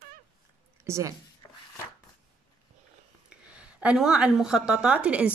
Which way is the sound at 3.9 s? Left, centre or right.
Centre.